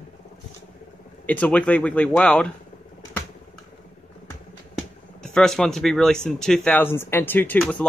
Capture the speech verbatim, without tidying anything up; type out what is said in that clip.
It's a Wiggly Wiggly World. The first one to be released in two thousand two, two was the